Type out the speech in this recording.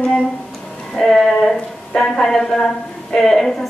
Den kaynaklanan emittance.